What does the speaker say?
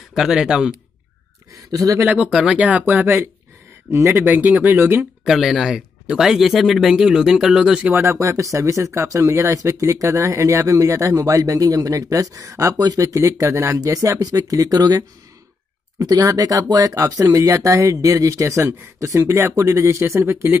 करता रहता हूँ। तो सबसे पहले आपको करना क्या है, आपको यहाँ पे नेट बैंकिंग अपनी लॉगिन कर लेना है। तो गाइस जैसे आप net banking login कर लोगे उसके बाद आपको यहाँ पे सर्विसेज का ऑप्शन मिल जाता है, इस पर क्लिक कर देना है। एंड यहाँ पे मिल जाता है mobile banking M connect plus, आपको इस पर क्लिक कर देना है। जैसे आप इस पर क्लिक करोगे तो यहाँ पे आपको एक ऑप्शन मिल जाता है डी रजिस्ट्रेशन। तो सिंपली आपको डी रजिस्ट्रेशन पे क्लिक।